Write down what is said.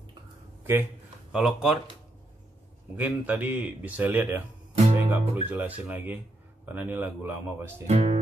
Oke, kalau chord mungkin tadi bisa lihat ya, saya nggak perlu jelasin lagi karena ini lagu lama pasti.